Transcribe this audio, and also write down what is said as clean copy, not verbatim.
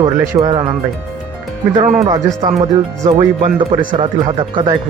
भरल्याशिवाय राहणार नाही. मित्रांनो, राजस्थानमधील जवई बंद परिसरातील हा धक्कादायक.